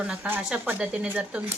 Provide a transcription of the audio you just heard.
नका. अशा पद्धतीने जर तुमची.